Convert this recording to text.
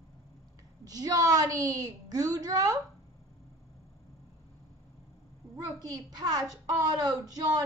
Johnny Gaudreau. Rookie patch auto, Johnny.